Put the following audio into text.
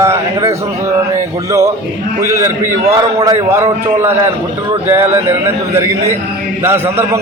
వెంకటేశ్వర స్వామి గుడిలో పూజలు జరిపి ఈ వారం కూడా ఈ వారోత్సవంలాగా ఆయన పుట్టినరోజు చేయాలని నిర్ణయించడం జరిగింది. దాని సందర్భంగా.